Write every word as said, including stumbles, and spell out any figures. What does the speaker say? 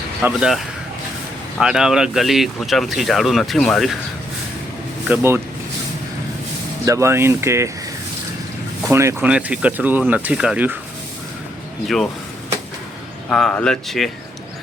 આ બધા આડાઅવળા ગલી કૂચામાંથી ઝાડુ નથી માર્યું કે બહુ દબાવીને કે ખૂણે ખૂણેથી કચરું નથી કાઢ્યું. જો, આ હાલત છે.